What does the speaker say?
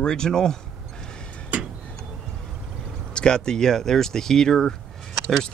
Original. It's got the, there's the heater, there's